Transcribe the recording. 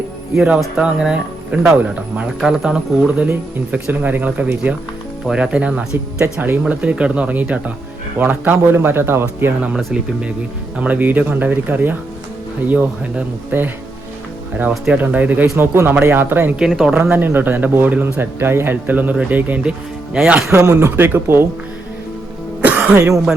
ഈ ഒരു അവസ്ഥ അങ്ങനെ ഉണ്ടാവില്ല കേട്ടോ. മഴക്കാലത്താണ് കൂടുതൽ ഇൻഫെക്ഷനും കാര്യങ്ങളൊക്കെ വരിക. പോരാത്തതിന് ആ നശിച്ച ചളിയും വെള്ളത്തിൽ കിടന്നുറങ്ങിയിട്ടാട്ടോ ഉണക്കാൻ പോലും പറ്റാത്ത അവസ്ഥയാണ് നമ്മളെ സ്ലീപ്പിംഗ് ബാഗ്. നമ്മളെ വീഡിയോ കണ്ടവർക്കറിയാം. അയ്യോ എന്റെ മുത്തേ, ഒരവസ്ഥയായിട്ടുണ്ടായത്. ഗൈസ് നോക്കൂ, നമ്മുടെ യാത്ര എനിക്കിനി തുടരാൻ തന്നെ ഉണ്ട് കേട്ടോ. എന്റെ ബോഡിയിലൊന്ന് സെറ്റായി ഹെൽത്തിലൊന്ന് റെഡി ആയി കഴിഞ്ഞിട്ട് ഞാൻ യാത്ര മുന്നോട്ടേക്ക് പോകും. അതിന് മുമ്പ്.